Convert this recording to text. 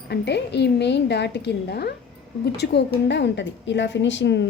అంటే ఈ main dot కింద గుచ్చుకోకుండా ఉంటుంది. ఇలా ఫినిషింగ్.